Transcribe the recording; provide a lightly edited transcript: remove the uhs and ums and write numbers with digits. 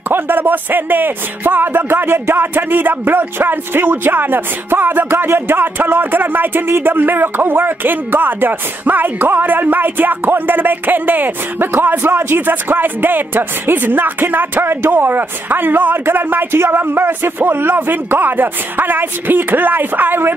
Father God, your daughter need a blood transfusion. Father God, your daughter, Lord God Almighty, need a miracle working God. My God Almighty, because Lord Jesus Christ, death is knocking at her door. And Lord God Almighty, you're a merciful, loving God. And I speak life. I